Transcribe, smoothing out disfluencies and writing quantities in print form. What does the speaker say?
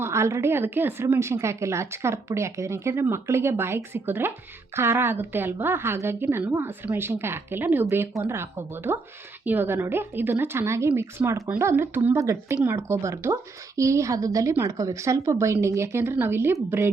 Already ಅದಕ್ಕೆ ಹಸಿರು ಮೆಣಸಿನ್ಕಾಯಿ ಹಾಕಿಲ್ಲ, ಅಚ್ಚ ಖಾರದ ಪುಡಿ ಹಾಕಿದ್ದೀನಿ. ಯಾಕೆಂದರೆ ಮಕ್ಕಳಿಗೆ ಬಾಯಿಗೆ ಸಿಕ್ಕಿದ್ರೆ ಖಾರ ಆಗುತ್ತೆ ಅಲ್ವಾ, ಹಾಗಾಗಿ ನಾನು ಹಸಿರು ಮೆಣಸಿನ್ಕಾಯಿ ಹಾಕಿಲ್ಲ. ನೀವು ಬೇಕು ಅಂದರೆ ಹಾಕ್ಕೋಬೋದು. ಇವಾಗ ನೋಡಿ, ಇದನ್ನು ಚೆನ್ನಾಗಿ ಮಿಕ್ಸ್ ಮಾಡಿಕೊಂಡು, ಅಂದರೆ ತುಂಬ ಗಟ್ಟಿಗೆ ಮಾಡ್ಕೋಬಾರ್ದು, ಈ ಹದದಲ್ಲಿ ಮಾಡ್ಕೋಬೇಕು, ಸ್ವಲ್ಪ ಬೈಂಡಿಂಗ್. ಯಾಕೆಂದರೆ ನಾವಿಲ್ಲಿ ಬ್ರೆಡ್.